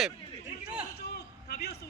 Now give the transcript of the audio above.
다 비었어.